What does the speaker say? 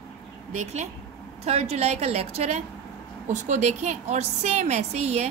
देख लें, 3 जुलाई का लेक्चर है, उसको देखें और सेम ऐसे ही है।